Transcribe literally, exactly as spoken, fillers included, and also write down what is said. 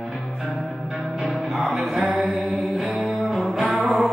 I've been hanging around.